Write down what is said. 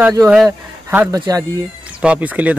जो है हाथ बचा दिए। तो आप इसके लिए।